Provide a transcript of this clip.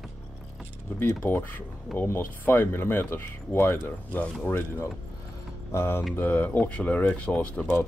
The B-ports almost 5 millimeters wider than original, and auxiliary exhaust about